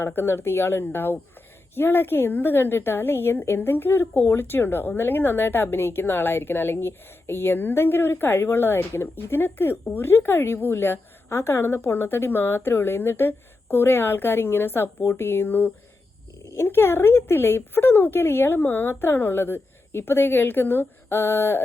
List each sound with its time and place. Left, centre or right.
0.1 s a woman's voice: left